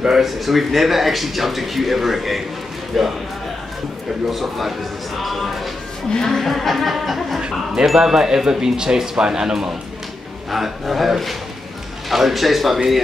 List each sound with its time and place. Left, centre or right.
0.2 s speech: centre
4.3 s speech: centre
7.3 s speech: right
7.8 s speech: centre
10.5 s speech: centre